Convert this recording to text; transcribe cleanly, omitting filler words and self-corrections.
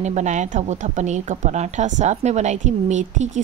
मैंने बनाया था वो था पनीर का पराठा, साथ में बनाई थी मेथी की।